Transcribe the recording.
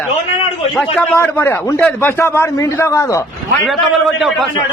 ఎవరినైనా అడుగు. Bus stop ఆడు మరి ఉండేది బస్ స్టాప్ ఆడు, మీ ఇంటిలో కాదు. నువ్వు ఎట్లా కొట్టావు బస్సు?